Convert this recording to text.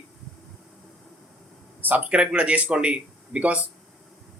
Subscribe కూడా చేసుకోండి, because.